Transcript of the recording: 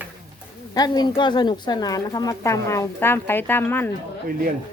แอดมินก็สนุกสนานนะคะ มาตามเอาตามไผตามมัน ไปเลี้ยง